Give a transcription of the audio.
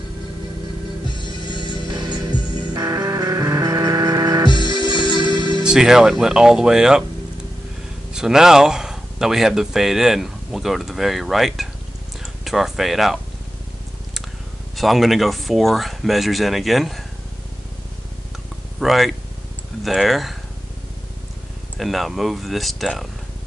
See how it went all the way up? So now that we have the fade in, we'll go to the very right to our fade out. So I'm going to go 4 measures in again, right there, and now move this down.